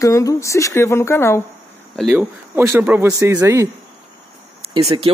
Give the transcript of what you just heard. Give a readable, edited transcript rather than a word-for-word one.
Se inscreva no canal. Valeu? Mostrando pra vocês aí, esse aqui é